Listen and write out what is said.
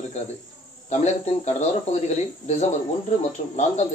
இருக்கிறது. தமிழகத்தின் கடலோரப் பகுதிகளில் டிசம்பர் 1 மற்றும் 4ஆம்.